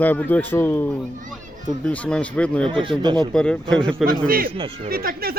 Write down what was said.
Знаю, буду, якщо тут більш-менш видно, я потім вдома передивлюсь. Ти так не.